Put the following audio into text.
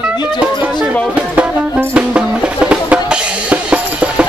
Niet zo. Hier, Wouter.